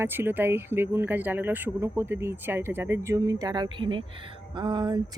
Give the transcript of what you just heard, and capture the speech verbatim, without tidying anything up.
ছিল, তাই বেগুন গাছ ডালগুলো শুকনো করতে দিয়েছি। আর এটা যাদের জমি তারা ওখানে।